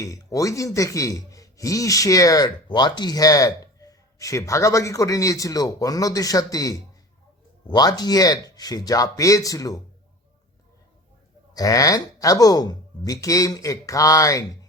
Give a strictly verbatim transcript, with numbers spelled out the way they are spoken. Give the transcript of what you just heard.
ওই দিন থেকে, he shared what he had, সে ভাগাভাগি করে নিয়েছিল অন্যদের সাথে, what he had, সে যা পেয়েছিল, অ্যান্ড, এবং, became a kind.